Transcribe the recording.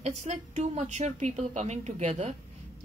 It's like two mature people coming together.